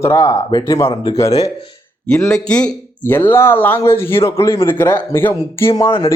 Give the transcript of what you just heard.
வெற்றிமாறன் இருக்காரு. இன்னைக்கு எல்லா லாங்குவேஜ் ஹீரோக்களையும் இருக்கிற மிக முக்கியமான நடிகர்.